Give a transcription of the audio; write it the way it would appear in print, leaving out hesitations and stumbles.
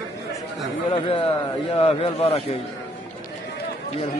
هي فيها البركة هي.